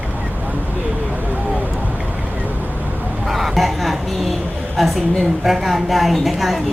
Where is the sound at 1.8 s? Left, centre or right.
Right.